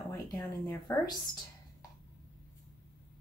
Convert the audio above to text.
White down in there first.